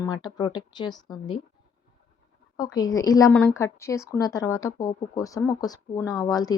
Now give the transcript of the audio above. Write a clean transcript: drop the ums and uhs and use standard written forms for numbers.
అనమాట, ప్రొటెక్ట్ చేస్తుంది. ఓకే, ఇలా మనం కట్ చేసుకున్న తర్వాత పోపు కోసం ఒక స్పూన్ ఆవాలు.